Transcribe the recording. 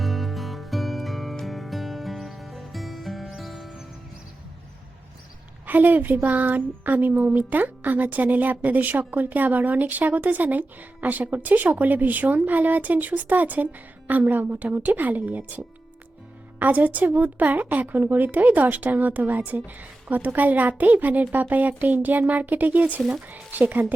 Hello everyone, আমি মৌমিতা। আমার চ্যানেলে আপনাদের সকলকে আবারও অনেক স্বাগত জানাই। আশা করছি সকলে ভীষণ ভালো আছেন, সুস্থ আছেন। আমরাও মোটামুটি ভালোই আছি। আজ হচ্ছে বুধবার, এখন ঘড়িতে ওই 10টার মতো বাজে। গতকাল রাতে ইভানের পাপাই একটা ইন্ডিয়ান মার্কেটে গিয়েছিল, সেখান থেকে।